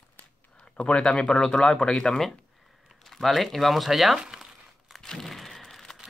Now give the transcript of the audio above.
Lo pone también por el otro lado y por aquí también. ¿Vale? Y vamos allá.